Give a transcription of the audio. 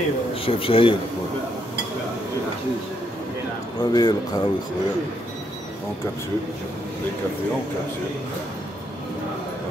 الشيف شهير خويا. هذه القهاوي خويا en capsule، les cafés en capsule.